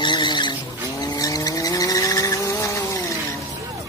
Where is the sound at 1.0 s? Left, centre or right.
Left.